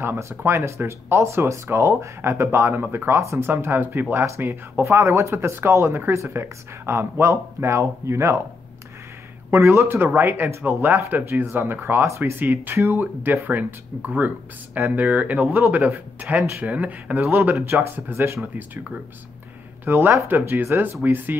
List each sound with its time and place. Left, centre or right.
0.0 s speech: right
4.2 s speech: right
9.6 s speech: right
9.8 s speech: right
14.8 s speech: right
15.1 s speech: right
19.8 s speech: right